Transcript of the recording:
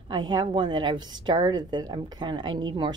I have one that I've started that I need more